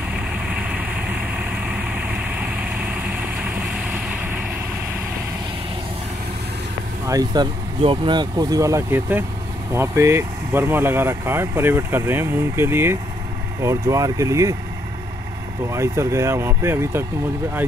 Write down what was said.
Eicher जो अपना कोसी वाला खेत है वहाँ पे बर्मा लगा रखा है, प्राइवेट कर रहे हैं मूंग के लिए और ज्वार के लिए। तो आईसर गया वहाँ पे, अभी तक तो मुझे।